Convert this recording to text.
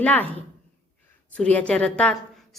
आहे. सूर्याच्या रथात.